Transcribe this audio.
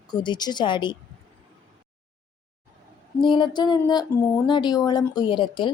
കുതിച്ചുചാടി. നിലത്തുനിന്ന് 3 അടിയോളം ഉയരത്തിൽ.